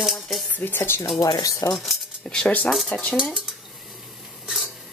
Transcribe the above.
Don't want this to be touching the water, so make sure it's not touching it.